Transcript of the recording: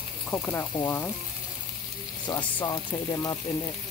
Coconut oil. So I saute them up in it.